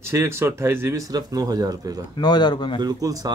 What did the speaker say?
6 128 GB सिर्फ 9,000 रुपये का। 9,000 रुपये में। बिल्कुल।